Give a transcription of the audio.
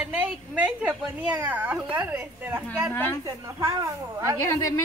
Ney se ponían a jugar las cartas y se enojaban o algo. Aquí es donde.